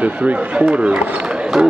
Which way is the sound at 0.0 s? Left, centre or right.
Right.